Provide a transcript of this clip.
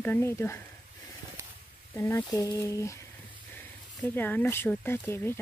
Rau nej dua. Tam no ces peb rov noj su tag ces peb.